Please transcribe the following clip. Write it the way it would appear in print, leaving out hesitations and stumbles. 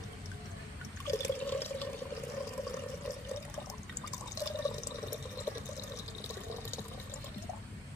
(no speech)